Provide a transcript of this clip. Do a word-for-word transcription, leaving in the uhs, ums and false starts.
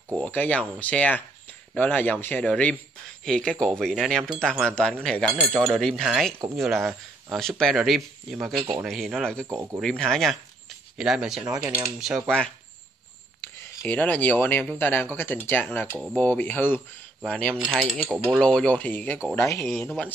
Của cái dòng xe, đó là dòng xe Dream. Thì cái cổ vỉ này anh em chúng ta hoàn toàn có thể gắn được cho Dream Thái cũng như là uh, Super Dream, nhưng mà cái cổ này thì nó là cái cổ của Dream Thái nha. Thì đây mình sẽ nói cho anh em sơ qua. Thì rất là nhiều anh em chúng ta đang có cái tình trạng là cổ bô bị hư và anh em thay những cái cổ bô lô vô thì cái cổ đấy thì nó vẫn.